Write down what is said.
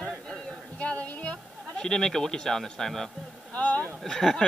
You got the video? She didn't make a Wookiee sound this time though. Oh.